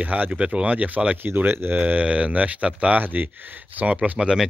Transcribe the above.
Rádio Petrolândia fala aqui nesta tarde, são aproximadamente